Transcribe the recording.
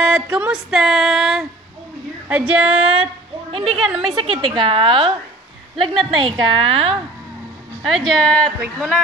Kumusta? Ajat, hindi ka na, may sakit ikaw? Lagnat na ikaw? Ajat, wait mo na.